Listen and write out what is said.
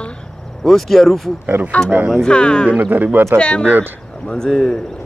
Wewe usikia harufu? Harufu gani? Manze, hii. Najaribu hata kuget. Manze.